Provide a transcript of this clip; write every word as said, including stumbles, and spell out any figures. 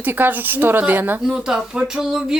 І кажуть, що родина. Ну, та, ну та, по чоловіку.